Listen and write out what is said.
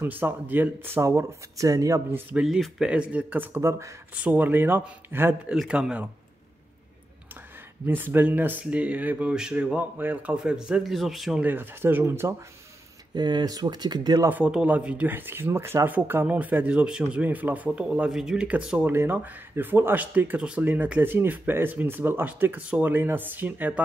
5 ديال التصاور في الثانية بالنسبة les FPS اللي كتقدر تصور لينا هاد الكاميرا. بالنسبة للناس اللي غيبغيو يشريوها غيلقاو فيها بزاف les options اللي غتحتاجهم انت، سواء كنتي كدير la photo la vidéo، حيت كيف ما كتعرفوا كانون فيها des options زوين في la photo و la vidéo اللي كتصور لينا ال full HD كتوصل لينا 30 FPS، بالنسبة لل HD كتصور لينا 60 إطار.